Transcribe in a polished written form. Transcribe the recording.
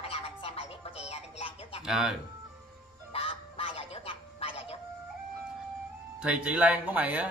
Cả nhà mình xem bài viết của chị Đinh Thị Lan trước nha. Đó, 3 giờ trước nha, 3 giờ trước. Thì chị Lan của mày á.